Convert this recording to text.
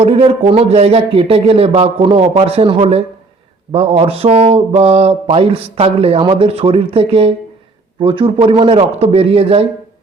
শরীরের কোনো জায়গা কেটে গেলে বা কোনো অপারেশন হলে বা অর্শ বা পাইলস থাকলে আমাদের শরীর থেকে প্রচুর পরিমাণে রক্ত বেরিয়ে যায়।